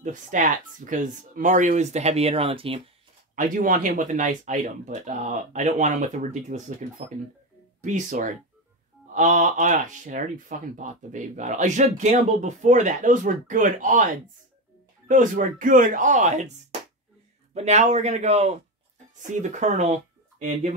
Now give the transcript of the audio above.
The stats, because Mario is the heavy hitter on the team. I do want him with a nice item, but I don't want him with a ridiculous looking fucking B-sword. Oh, shit, I already fucking bought the baby battle. I should have gambled before that. Those were good odds. Those were good odds. But now we're gonna go see the Colonel and give him